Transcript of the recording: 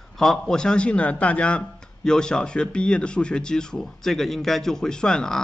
好，我相信呢，大家有小学毕业的数学基础，这个应该就会算了啊。